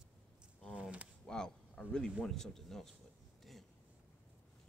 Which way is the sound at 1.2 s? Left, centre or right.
Centre.